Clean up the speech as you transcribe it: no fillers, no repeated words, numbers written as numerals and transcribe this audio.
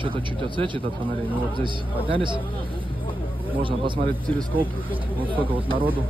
Что-то чуть отсвечивает от фонарей, но вот здесь поднялись. Можно посмотреть в телескоп. Вот столько вот народу.